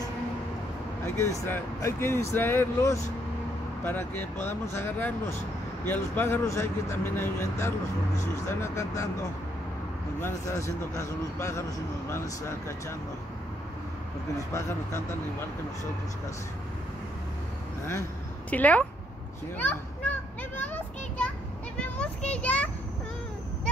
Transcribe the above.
Hay que distraerlos para que podamos agarrarlos. Y a los pájaros hay que también ahuyentarlos, porque si están cantando, nos van a estar haciendo caso los pájaros y nos van a estar cachando. Porque los pájaros cantan igual que nosotros casi. ¿Eh? ¿Sí, Leo? ¿Sí o no? No, debemos que ya.